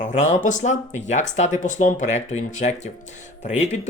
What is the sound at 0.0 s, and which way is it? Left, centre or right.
Speech, left.